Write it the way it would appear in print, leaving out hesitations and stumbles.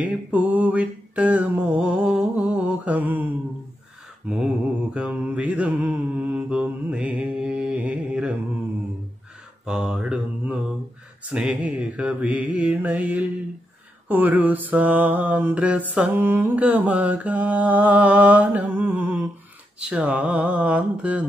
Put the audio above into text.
പൂവിട്ട മോഹം മൂകം വിതുമ്പും നേരം പാടുന്നു സ്നേഹവീണയിൽ ഒരു സാന്ദ്ര സംഗമഗാനം ശാന്ത.